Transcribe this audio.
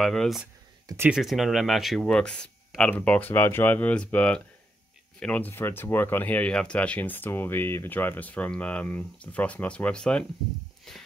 Drivers. The T1600M actually works out of the box without drivers, but in order for it to work on here, you have to actually install the drivers from the Thrustmaster website.